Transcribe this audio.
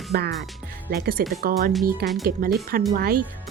บาท และเกษตรกรมีการเก็บเมล็ดพันธุ์ไว้